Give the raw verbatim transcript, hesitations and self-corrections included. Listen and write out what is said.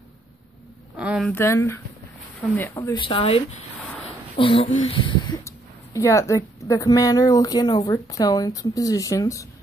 Um, then from the other side, um, you got the, the commander looking over, telling some positions.